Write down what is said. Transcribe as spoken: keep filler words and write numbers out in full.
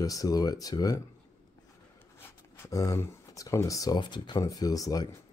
Silhouette to it. Um, it's kind of soft. It kind of feels like